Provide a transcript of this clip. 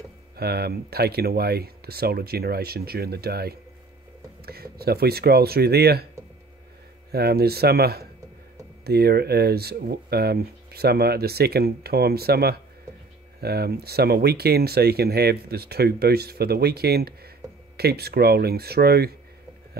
taking away the solar generation during the day. So if we scroll through there, there's summer, there is summer, the second time summer, summer weekend, so you can have there's two boosts for the weekend. Keep scrolling through.